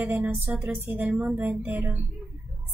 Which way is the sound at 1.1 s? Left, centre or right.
Centre.